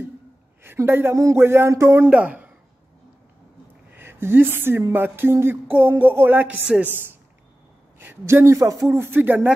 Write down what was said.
Ndayira Mungu eyantonda. Isima King Congo Olaxess, Jennifer Full Figure.